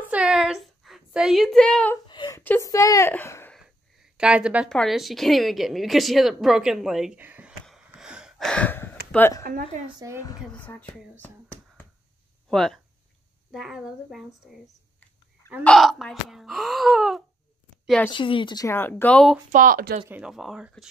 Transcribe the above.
Downstairs. Say you do. Just say it. Guys, the best part is she can't even get me because she has a broken leg. But I'm not gonna say it because it's not true, so. What? That I love the Brownstairs. I'm not my channel. Yeah, she's a YouTube channel. Go follow. Just kidding, don't follow her.